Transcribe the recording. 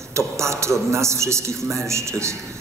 To patron nas wszystkich mężczyzn.